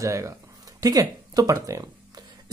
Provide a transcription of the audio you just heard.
जाएगा। ठीक है, तो पढ़ते हैं।